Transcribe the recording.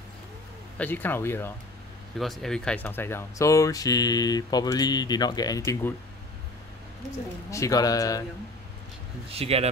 Actually kind of weird, because every card is upside down. So she probably did not get anything good. She got a.